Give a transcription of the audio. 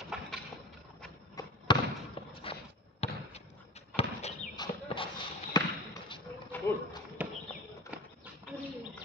Good.